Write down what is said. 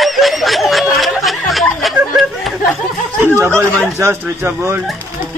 Stretchable man siya, stretchable.